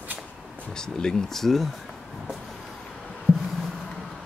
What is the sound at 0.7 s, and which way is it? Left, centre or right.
Speech, centre.